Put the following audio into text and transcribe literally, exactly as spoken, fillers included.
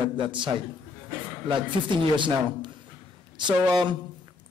That, that site, like fifteen years now. So um,